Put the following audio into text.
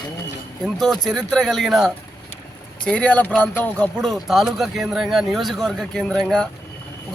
ఎంతో చరిత్ర కలిగిన చేర్యాల ప్రాంతం ఒకప్పుడు తాలూకా కేంద్రంగా, నియోజకవర్గ కేంద్రంగా.